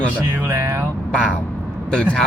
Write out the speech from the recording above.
ชิลแล้ว เปล่า ตื่นเช้า